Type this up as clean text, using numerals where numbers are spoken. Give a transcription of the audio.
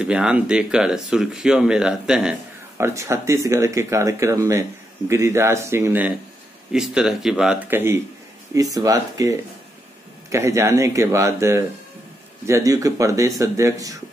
बयान देकर सुर्खियों में रहते हैं और छत्तीसगढ़ के कार्यक्रम में गिरिराज सिंह ने इस तरह की बात कही। इस बात के कहे जाने के बाद जदयू के प्रदेश अध्यक्ष।